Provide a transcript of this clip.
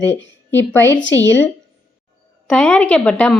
இப்பயிற்சியில் தயாரிக்கப்பட்ட.